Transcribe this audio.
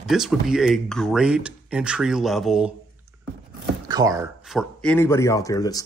This would be a great entry-level car for anybody out there that's